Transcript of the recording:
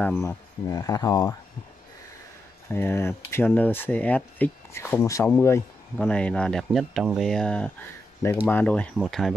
Làm hát hò. Pioneer CS X060, con này là đẹp nhất trong cái đây có 3 đôi, 1 2.